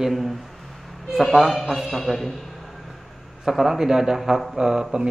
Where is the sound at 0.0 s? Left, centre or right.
Centre.